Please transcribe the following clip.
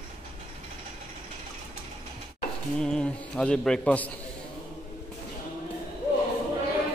Aji breakfast.